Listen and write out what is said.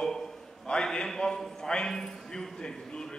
My aim was to find new things, do.